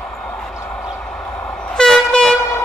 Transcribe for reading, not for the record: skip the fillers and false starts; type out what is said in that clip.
(no speech)